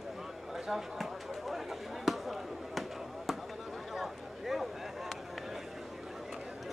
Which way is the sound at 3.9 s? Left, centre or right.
Centre.